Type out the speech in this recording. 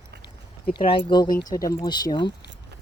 We try going to the museum.